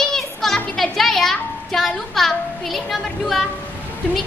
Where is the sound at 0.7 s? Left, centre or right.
Centre.